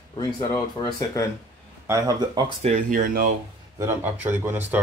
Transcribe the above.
Rinse that out for a second. I have the oxtail here now that I'm actually going to start.